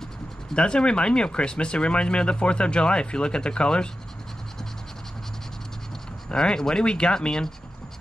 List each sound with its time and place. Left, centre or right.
0.6 s speech: left
6.2 s speech: centre